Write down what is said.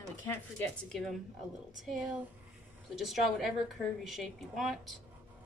And we can't forget to give him a little tail. So just draw whatever curvy shape you want.